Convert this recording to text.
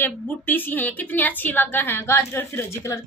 ये बूटी सी है, ये कितनी अच्छी लगा है, गाजर और फिरोजी कलर।